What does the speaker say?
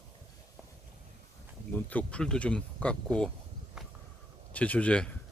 문득 풀도 좀 깎고 제초제.